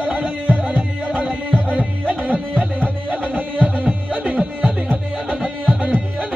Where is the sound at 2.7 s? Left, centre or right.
Right.